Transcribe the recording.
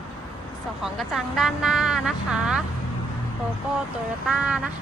ส่วนของกระจังด้านหน้านะคะ โลโก้โตโยต้านะคะ